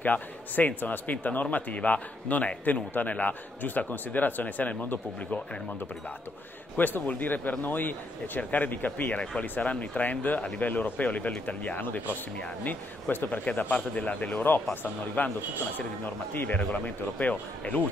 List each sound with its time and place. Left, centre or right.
0.0 s speech: left
7.1 s speech: left
13.1 s speech: left
13.7 s speech: left
14.4 s speech: left
16.3 s speech: left